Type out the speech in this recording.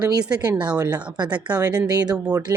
സർവീസൊക്കെ ഉണ്ടാവുമല്ലോ. അപ്പോൾ അതൊക്കെ അവരെന്ത് ചെയ്തു, ബോട്ടിൽ.